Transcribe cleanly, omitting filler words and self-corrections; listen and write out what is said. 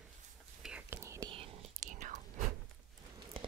If you're Canadian, you know.